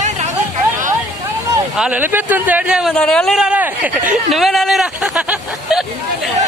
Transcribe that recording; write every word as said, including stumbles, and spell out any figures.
వాళ్ళు వెళ్ళిపోతుంటే ఏడు చేయమని వెళ్ళిరా, నువ్వే వెళ్ళిరా.